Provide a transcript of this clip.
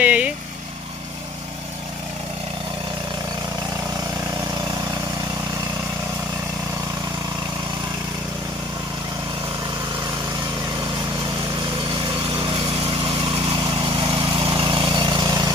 అయ్యాయి.